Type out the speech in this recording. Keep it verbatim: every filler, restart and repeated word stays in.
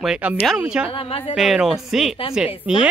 Puede cambiar, mucha, Sí, nada más él ahorita pero sí está se tiene.